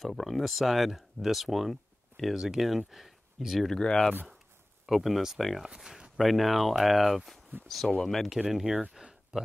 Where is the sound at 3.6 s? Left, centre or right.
Centre.